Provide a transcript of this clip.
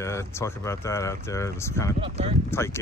Talk about that out there. It was kind of a tight game.